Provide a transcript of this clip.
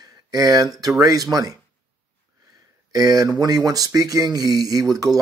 and to raise money. And when he went speaking, he would go.